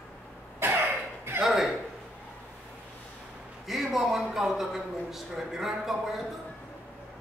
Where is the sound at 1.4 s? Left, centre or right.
Centre.